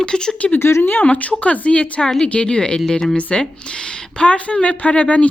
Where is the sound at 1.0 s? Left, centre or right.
Left.